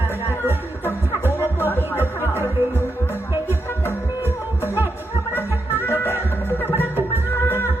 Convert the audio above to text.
ดูที่จ้องฉันนะตัวพี่นะทำใจเก่งอย่าหยิบรักกันนิ่งแน่จริงเรามารักกันมา เรามารักกันมา